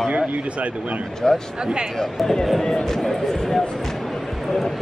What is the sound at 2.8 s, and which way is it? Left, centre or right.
Speech, centre.